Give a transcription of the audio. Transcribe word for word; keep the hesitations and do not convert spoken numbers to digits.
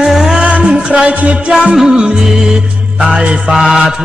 นใครคิดย่ำยีใต้ฝ่า